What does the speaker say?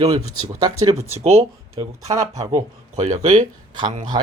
이름을 붙이고 딱지를 붙이고 결국 탄압하고 권력을 강화.